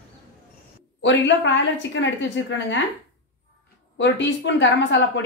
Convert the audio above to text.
1 kilo broiler chicken எடுத்து வச்சுருக்கிறேனுங்க. 1 teaspoon garam masala பொடி.